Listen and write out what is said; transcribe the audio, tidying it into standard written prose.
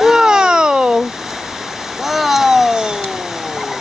Wow! Wow!